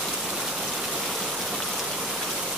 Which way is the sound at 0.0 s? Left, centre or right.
Centre.